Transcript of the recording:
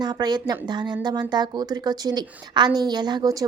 నా ప్రయత్నం, దాని అందమంతా కూతురికొచ్చింది అని ఎలాగో.